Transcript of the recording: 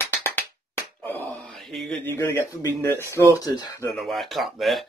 Oh, you're going to get slaughtered. I don't know why I clapped there.